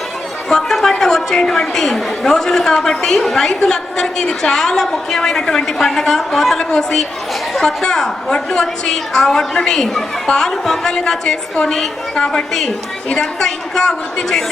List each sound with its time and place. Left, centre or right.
0.4 s a woman's voice: centre